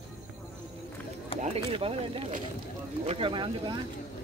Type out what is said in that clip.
යන්න කියලා බලන්න යන්න. ඔයකම යන්න බෑ.